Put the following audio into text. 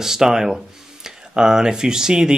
Style. And if you see the